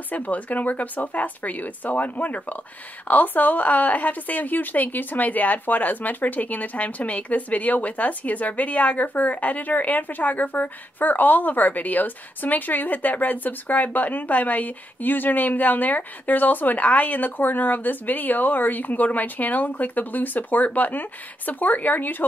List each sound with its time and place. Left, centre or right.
0.1 s a woman's voice: left